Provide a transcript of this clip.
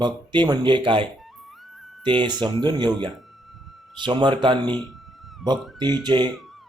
भक्ती म्हणजे काय ते समजून घेऊया. समर्थांनी भक्तीचे.